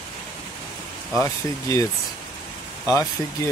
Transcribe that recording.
Офигеть. Офигеть.